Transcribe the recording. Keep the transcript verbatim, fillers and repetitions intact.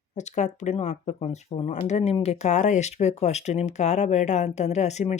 ಅಚ್ಕಾರದ ಪುಡಿನೂ ಹಾಕ್ಬೇಕು ಒಂದು ಸ್ಪೂನು. ಅಂದರೆ ನಿಮಗೆ ಖಾರ ಎಷ್ಟು ಬೇಕೋ ಅಷ್ಟು. ನಿಮ್ಗೆ ಖಾರ ಬೇಡ ಅಂತಂದರೆ ಹಸಿಮೆಣ್ಸಿನ್ಕಾಯಿ.